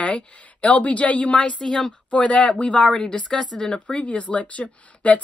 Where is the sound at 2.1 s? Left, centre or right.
Left.